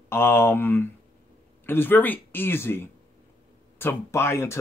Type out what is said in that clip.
It is very easy to buy into